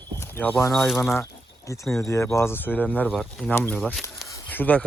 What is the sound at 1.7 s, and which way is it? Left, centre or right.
Speech, left.